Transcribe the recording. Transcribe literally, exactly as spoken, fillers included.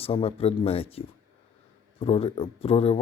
Саме предметів. Проривати.